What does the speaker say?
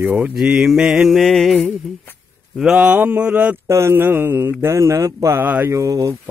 जी मैंने राम रतन धन पायो।